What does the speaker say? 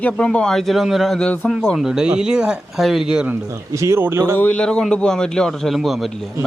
എപ്പോഴും ആഴ്ചയിൽ 1-2 ദിവസം പോകുന്നുണ്ട്. ഡെയിലി ഹൈവേയിൽ കയറുന്നുണ്ട്. ഈ റോഡിലൂടെ ടൂ വീലർ കൊണ്ട് പോകാൻ പറ്റില്ല, ഓട്ടോറിക്ഷയിലും പോകാൻ പറ്റില്ല.